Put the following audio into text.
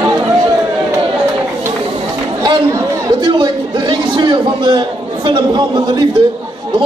En natuurlik de regisseur van de film Brandende Liefde.